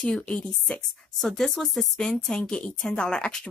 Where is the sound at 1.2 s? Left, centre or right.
Centre.